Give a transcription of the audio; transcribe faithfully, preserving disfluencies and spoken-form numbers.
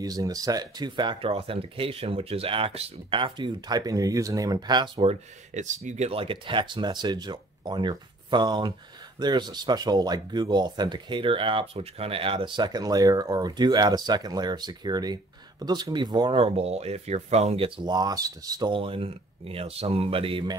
Using the set two-factor authentication, which is after you type in your username and password, it's you get like a text message on your phone. There's a special like Google Authenticator apps, which kind of add a second layer or do add a second layer of security. But those can be vulnerable if your phone gets lost, stolen, you know, somebody